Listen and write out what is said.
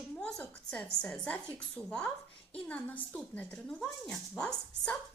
Мозок це все зафіксував і на наступне тренування вас сам.